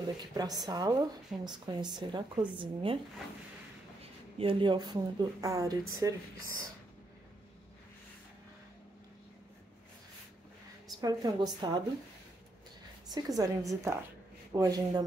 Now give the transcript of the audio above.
Aqui para a sala, vamos conhecer a cozinha. E ali ao fundo a área de serviço. Espero que tenham gostado. Se quiserem visitar, o agendamento.